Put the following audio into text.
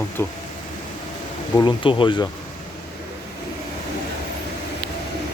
Buluntu Hoca.